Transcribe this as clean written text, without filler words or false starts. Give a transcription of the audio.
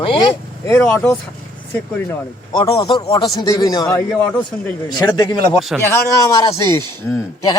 এর auto check করি না অনেক। অটো অটো ছিনতাই করি না। হ্যাঁ, ইয়ে অটো ছিনতাই করি না। সেটা দেখি মেলা বর্ষা। টাকা না আমার আছিস। টাকা।